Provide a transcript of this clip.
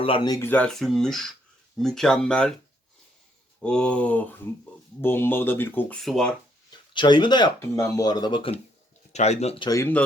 Ne güzel sünmüş. Mükemmel. Oh, bomba da bir kokusu var. Çayımı da yaptım ben bu arada, bakın. Çayım da